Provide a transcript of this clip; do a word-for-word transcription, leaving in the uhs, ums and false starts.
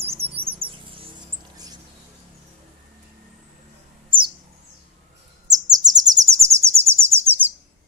(no speech)